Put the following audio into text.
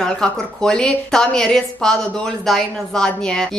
Ali kakorkoli. Ta mi je res padel dol zdaj nazadnje.